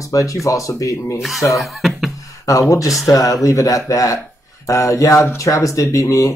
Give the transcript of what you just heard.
But you've also beaten me, so we'll just leave it at that. Yeah, Travis did beat me.